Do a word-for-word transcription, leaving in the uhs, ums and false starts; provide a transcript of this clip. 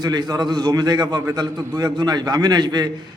চলে এসেছে, ওরা তো জমি জায়গা পাবে, তাহলে তো দু একজন আসবে, আমিন আসবে।